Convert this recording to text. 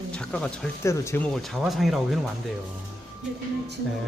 작가가 절대로 제목을 자화상이라고 해놓으면 안 돼요. 네.